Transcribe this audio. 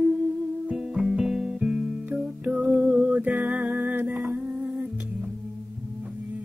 泥だらけ。